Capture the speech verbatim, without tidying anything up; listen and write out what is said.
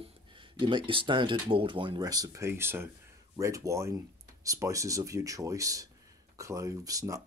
You make your standard mulled wine recipe, so red wine, spices of your choice, cloves, nutmeg.